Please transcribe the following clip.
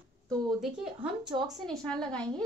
तो देखिए हम चौक से निशान लगाएंगे।